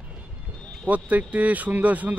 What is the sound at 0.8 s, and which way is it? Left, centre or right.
A man's voice, right.